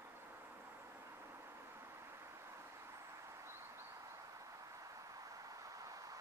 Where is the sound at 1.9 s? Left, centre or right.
Right.